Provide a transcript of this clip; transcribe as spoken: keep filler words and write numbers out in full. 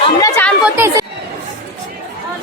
আমরা চান করতে এসে।